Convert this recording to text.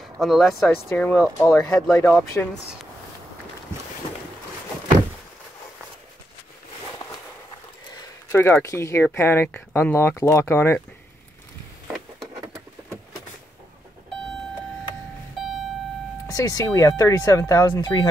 On the left side steering wheel, all our headlight options. So we got our key here, panic, unlock, lock on it. So you see we have 37,300.